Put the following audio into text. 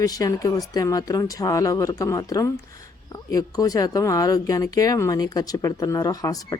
విషయానికి వస్తే మాత్రం చాలా వరకు మాత్రం ఎక్కువ శాతం ఆరోగ్యానికే మనీ ఖర్చు పెడుతున్నారు హాస్పిటల్.